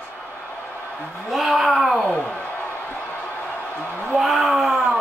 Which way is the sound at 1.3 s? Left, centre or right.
Centre.